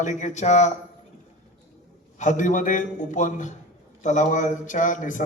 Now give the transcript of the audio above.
पालिकेच्या हद्दीमध्ये उपवन तलावाच्या निसर्ग.